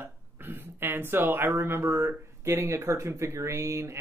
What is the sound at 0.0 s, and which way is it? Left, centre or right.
Speech, right.